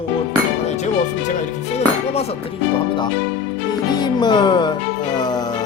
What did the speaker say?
만약에 재고 없으면 제가 이렇게 새 거를 뽑아서 드리기도 합니다. 이 림을.